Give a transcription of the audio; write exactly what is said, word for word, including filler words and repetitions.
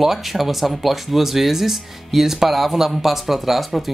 Plot, avançava o plot duas vezes e eles paravam, davam um passo para trás para tu.